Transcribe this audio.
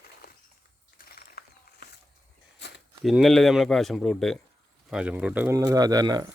പിന്നല്ലേ നമ്മളെ passion fruit. Passion fruit പിന്നെ സാധാരണ.